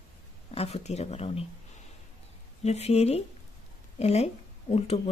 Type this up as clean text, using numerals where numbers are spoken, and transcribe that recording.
आफूतिर गराउने र फेरि यसलाई उल्टो।